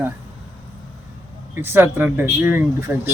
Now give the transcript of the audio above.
Extra thread weaving defect.